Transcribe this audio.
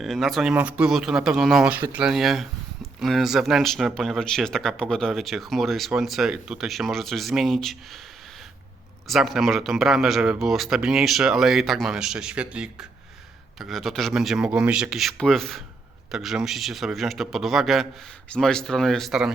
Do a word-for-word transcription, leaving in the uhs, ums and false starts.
Na co nie mam wpływu, to na pewno na oświetlenie zewnętrzne, ponieważ dzisiaj jest taka pogoda, wiecie, chmury, słońce i tutaj się może coś zmienić. Zamknę może tą bramę, żeby było stabilniejsze, ale i tak mam jeszcze świetlik, także to też będzie mogło mieć jakiś wpływ, także musicie sobie wziąć to pod uwagę. Z mojej strony staram